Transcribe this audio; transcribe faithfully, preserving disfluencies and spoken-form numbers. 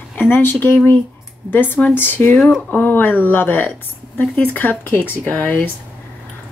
And then she gave me this one too. Oh, I love it. Look at these cupcakes, you guys.